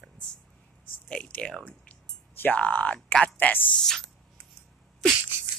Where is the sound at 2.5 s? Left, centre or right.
Left.